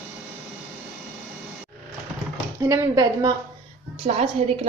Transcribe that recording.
هنا من بعد ما طلعت هذيك.